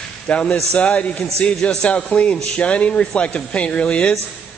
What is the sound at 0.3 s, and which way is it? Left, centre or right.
A man's voice, left.